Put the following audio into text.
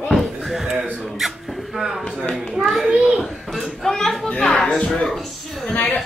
It's not so. It's not even. Yeah, that's right. And I